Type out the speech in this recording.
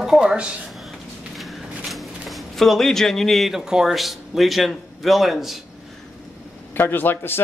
Of course, for the Legion, you need, of course, Legion villains. Characters like the